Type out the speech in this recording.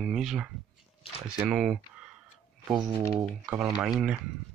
Alienígena. Parecendo o povo cavalo marinho, né?